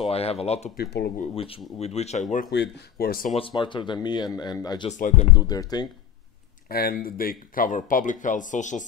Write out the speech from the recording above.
I have a lot of people with which I work with who are so much smarter than me, and I just let them do their thing. And they cover public health, social